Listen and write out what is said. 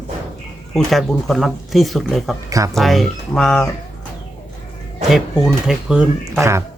ผู้ใจบุญคนนั้นที่สุดเลยครับ ครับผม ได้มาเทปูนเทพื้นได้ ครับ